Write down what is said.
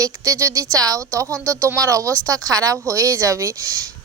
দেখতে যদি চাও তখন তো তোমার অবস্থা খারাপ হয়ে যাবে।